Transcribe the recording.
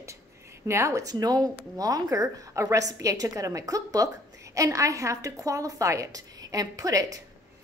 Now it's no longer a recipe I took out of my cookbook, and I have to qualify it and put it